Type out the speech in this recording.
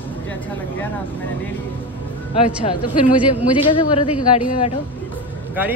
मुझे अच्छा लग गया ना तो मैंने ले लिया। अच्छा, तो फिर मुझे कैसे बोल रहे थे कि गाड़ी में बैठो? गाड़ी।